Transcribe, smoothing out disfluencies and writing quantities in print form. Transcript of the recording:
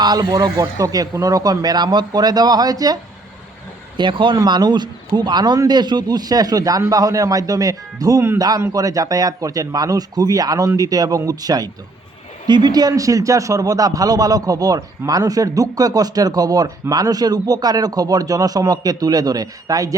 বড় গর্তকে কোনো রকম মেরামত করে দেওয়া হয়েছে। এখন মানুষ খুব আনন্দের সহিত উৎসাহ যানবাহনের মাধ্যমে ধুমধাম করে যাতায়াত করছেন। মানুষ খুবই আনন্দিত এবং উৎসাহিত। টিভিটেন শিলচর সর্বদা ভালো ভালো খবর, মানুষের দুঃখ কষ্টের খবর, মানুষের উপকারের খবর জনসমক্ষে তুলে ধরে। তাই।